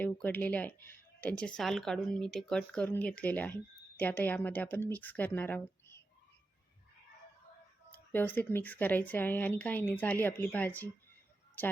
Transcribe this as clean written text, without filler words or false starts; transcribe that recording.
उकडलेले आहे, त्यांचे साल काढून मी ते कट करून घेतलेले आहे. ते आता यामध्ये आपण मिक्स करणार आहोत. व्यवस्थित मिक्स करायचे आहे आणि काही नाही, झाली आपली भाजी.